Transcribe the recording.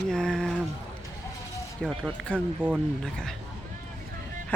งาม จอดรถข้างบนนะคะ